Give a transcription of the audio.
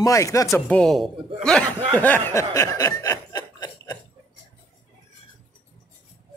Mike, that's a bull.